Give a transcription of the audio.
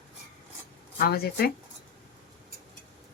आवाज येतोय?